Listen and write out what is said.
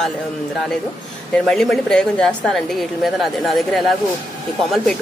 రాలేదు. నేను మళ్ళీ మళ్ళీ ప్రయోగం చేస్తానండి వీటి మీద. నా దగ్గర ఎలాగూ ఈ కొమ్మలు.